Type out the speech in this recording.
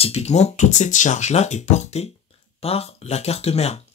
Typiquement, toute cette charge-là est portée par la carte mère.